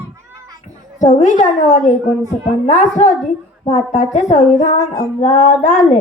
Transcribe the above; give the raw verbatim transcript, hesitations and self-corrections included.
सव्वीस जानेवारी एकोणीसशे पन्नास रोजी भारताचे संविधान अंमलात आले.